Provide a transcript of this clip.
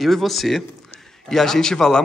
Eu e você. E a gente vai lá.